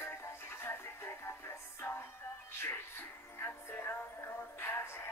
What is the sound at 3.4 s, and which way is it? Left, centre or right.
Music, left.